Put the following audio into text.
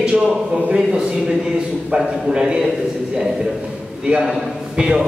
Hecho concreto siempre tiene sus particularidades presenciales, pero digamos, pero